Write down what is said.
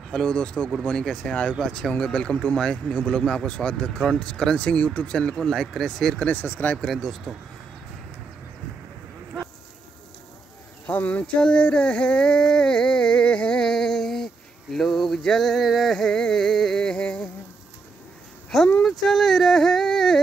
Hello दोस्तों, good morning, कैसे हैं? I hope अच्छे होंगे। Welcome to my new blog में आपका स्वागत है। करण सिंह यूट्यूब चैनल को लाइक करें, शेयर करें, सब्सक्राइब करें। दोस्तों हम चल रहे हैं, लोग जल रहे हैं, हम चल रहे।